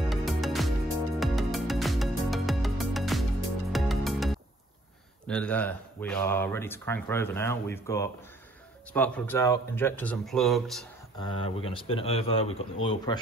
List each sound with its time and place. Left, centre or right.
0.1 s music: centre
5.2 s speech: centre
11.1 s speech: centre